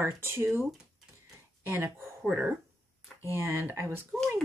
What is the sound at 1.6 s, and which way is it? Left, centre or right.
Speech, right.